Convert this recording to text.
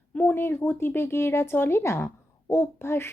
মনের গতিবেগে এরা চলে না, অভ্যাস।